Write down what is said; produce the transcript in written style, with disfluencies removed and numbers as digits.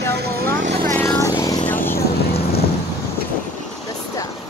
We'll walk around and I'll show you the stuff.